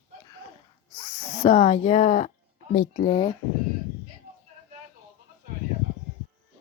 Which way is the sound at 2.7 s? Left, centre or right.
Left.